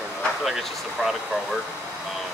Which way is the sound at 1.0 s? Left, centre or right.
Centre.